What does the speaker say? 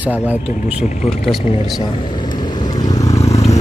Sawah tumbuh subur guys pemirsa. Di